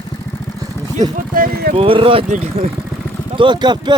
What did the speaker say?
Є батарея. Поворотник. То капець.